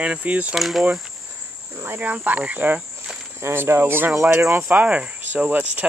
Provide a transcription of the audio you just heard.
Antifuse, Funboy. And light it on fire. Right there. And we're going to light it on fire. So let's test.